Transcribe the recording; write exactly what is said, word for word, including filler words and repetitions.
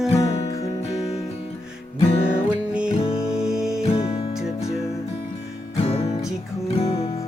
คนดี เมื่อวันนี้ เธอเจอ คนที่คู่